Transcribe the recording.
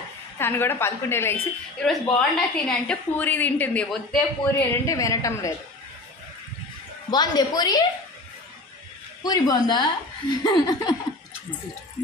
తను కూడా 11 లేచి ఈరోజు బాగుండా తిని అంటే పూరి తింటుంది. వద్దే పూరి అని అంటే వినటం లేదు. బాగుంది పూరి? పూరి బాగుందా?